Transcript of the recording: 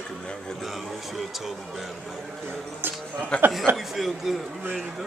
No, we feel totally bad about the guys. Yeah, we feel good. We ready to go.